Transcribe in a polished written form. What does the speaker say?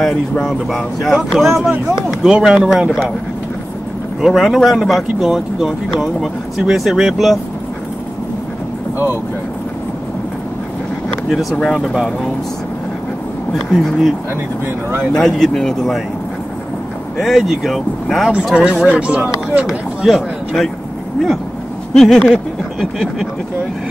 These roundabouts. Y'all come to these. Go around the roundabout. Go around the roundabout. Keep going, keep going, keep going. Come on. See where it said Red Bluff? Oh, okay. Yeah, this a roundabout, Holmes. I need to be in the right lane. Now you get in the other lane. There you go. Now we turn Red Bluff. Yeah. Like, yeah. Okay.